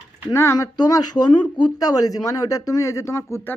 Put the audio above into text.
না, আমার তোমার সোনুর কুর্তা বলেছি, মানে ওটা তুমি ওই যে তোমার কুর্তা।